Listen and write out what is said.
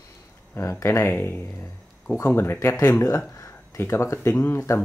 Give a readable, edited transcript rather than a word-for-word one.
Cái này cũng không cần phải test thêm nữa, thì các bác cứ tính tầm.